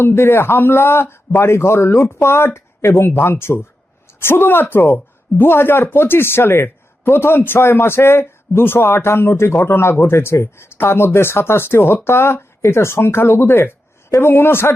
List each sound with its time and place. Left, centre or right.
0.0 s a man's voice: left